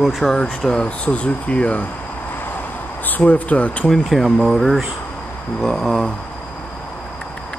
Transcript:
Turbocharged Suzuki Swift twin cam motors. The